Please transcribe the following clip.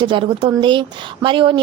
జరుగుతుంది. మరియు.